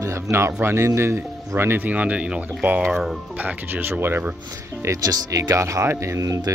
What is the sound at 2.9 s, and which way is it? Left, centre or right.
Speech, centre.